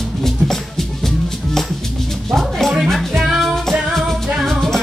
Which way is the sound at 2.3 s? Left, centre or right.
Centre.